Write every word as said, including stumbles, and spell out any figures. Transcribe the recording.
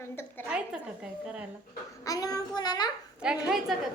दप्तर. खायचं का काय करायला? आणि मग पुन्हा ना. काय खायचं का?